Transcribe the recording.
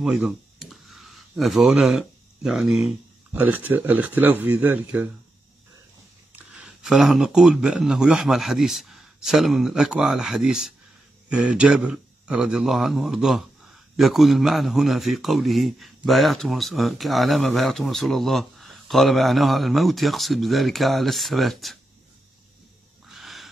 أيضا. فهنا يعني الاختلاف في ذلك. فنحن نقول بأنه يحمل حديث سلمة بن الأكوع على حديث جابر رضي الله عنه وأرضاه. يكون المعنى هنا في قوله بايعتم على ما بايعتم رسول الله، قال بايعناه على الموت، يقصد بذلك على الثبات.